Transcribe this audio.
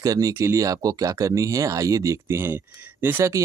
करने के लिए आपको क्या करनी है, आइए देखते हैं। जैसा कि।